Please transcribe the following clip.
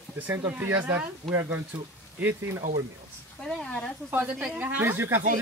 The same tortillas that we are going to eat in our meals. Pode pegar. Please, you can hold.